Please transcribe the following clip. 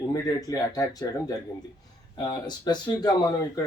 Immediately attack చేయడం జరిగింది. స్పెసిఫిక్గా మనం ఇక్కడ